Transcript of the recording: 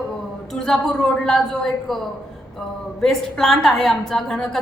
तुळजापूर रोडला जो एक वेस्ट प्लांट आहे आमचा घन.